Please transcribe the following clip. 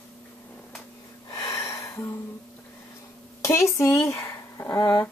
Casey.